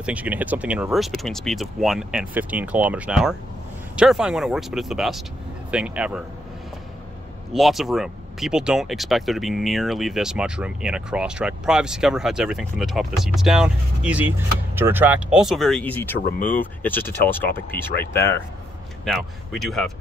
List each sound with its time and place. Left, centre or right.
0.0 s speech: centre
7.5 s speech: centre
16.3 s speech: left
16.5 s speech: centre